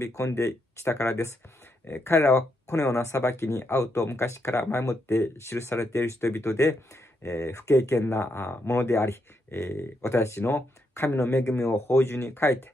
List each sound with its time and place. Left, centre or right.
0.0 s speech: left
1.9 s speech: left
2.2 s speech: left